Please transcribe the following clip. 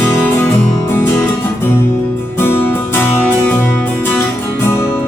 (no speech)